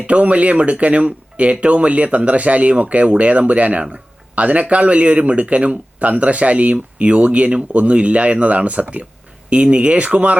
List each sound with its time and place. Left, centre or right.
0.1 s speech: right